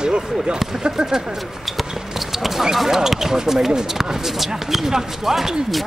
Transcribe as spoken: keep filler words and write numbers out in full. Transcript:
一会儿付掉。别说这没用的。